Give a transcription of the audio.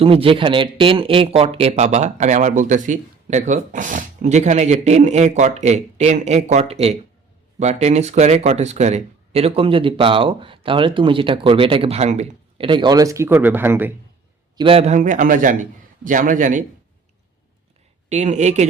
তুমি যেখানে টেন এ কট এ পাবা, আমি আবার বলতেছি, দেখো, যেখানে যে tan A cot A, tan A cot A বা tan square A cot square A এরকম যদি পাও, তাহলে তুমি যেটা করবে, এটাকে ভাঙবে। এটাকে অলওয়েজ কী করবে? ভাঙবে। কীভাবে ভাঙবে? আমরা জানি টেন এ কে।